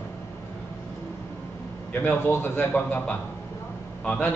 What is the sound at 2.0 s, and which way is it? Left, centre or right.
A man's voice, left.